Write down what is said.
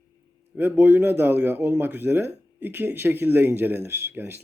ve boyuna dalga olmak üzere iki şekilde incelenir gençler.